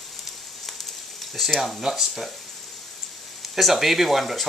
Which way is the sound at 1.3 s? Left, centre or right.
Centre.